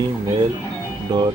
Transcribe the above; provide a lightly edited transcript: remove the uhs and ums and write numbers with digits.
Gmail.